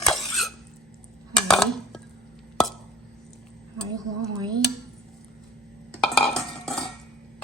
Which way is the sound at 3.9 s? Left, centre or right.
Centre.